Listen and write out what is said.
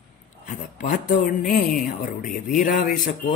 அதை பார்த்த உடனே அவருடைய வீராவேச.